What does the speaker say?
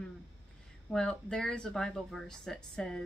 Well, there is a Bible verse that says,